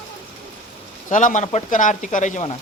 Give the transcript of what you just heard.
चला म्हणा, पटकन आरती करायची म्हणा.